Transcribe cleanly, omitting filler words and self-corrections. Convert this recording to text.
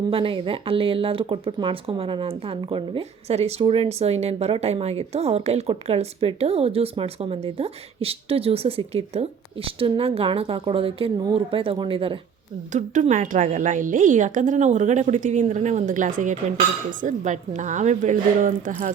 ತುಂಬಾ ಇದೆ. ಅಲ್ಲಿ ಎಲ್ಲಾದರೂ ಕೊಟ್ಬಿಟ್ಟು ಮಾಡಿಸ್ಕೊಂಬರೋಣ ಅಂತ ಅಂದ್ಕೊಂಡ್ವಿ. ಸರಿ, ಸ್ಟೂಡೆಂಟ್ಸ್ ಇನ್ನೇನು ಬರೋ ಟೈಮ್ ಆಗಿತ್ತು, ಅವ್ರ ಕೈಲಿ ಕೊಟ್ಟು ಕಳಿಸ್ಬಿಟ್ಟು ಜ್ಯೂಸ್ ಮಾಡಿಸ್ಕೊಂಬಂದಿದ್ದು. ಇಷ್ಟು ಜ್ಯೂಸು ಸಿಕ್ಕಿತ್ತು. ಇಷ್ಟನ್ನು ಗಾಣಕ್ಕೆ ಹಾಕೊಡೋದಕ್ಕೆ 100 ರೂಪಾಯಿ ತೊಗೊಂಡಿದ್ದಾರೆ. ದುಡ್ಡು ಮ್ಯಾಟ್ರ್ ಆಗಲ್ಲ ಇಲ್ಲಿ, ಯಾಕಂದರೆ ನಾವು ಹೊರಗಡೆ ಕುಡಿತೀವಿ ಅಂದ್ರೆ ಒಂದು ಗ್ಲಾಸಿಗೆ 20 ರುಪೀಸ್. ಬಟ್ ನಾವೇ ಬೆಳೆದಿರುವಂತಹ.